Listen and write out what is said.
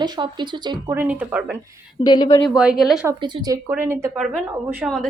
সব কিছু চেক করে নিতে পারবেন। ডেলিভারি বয় গেলে সব কিছু চেক করে নিতে পারবেন। অবশ্যই আমাদের।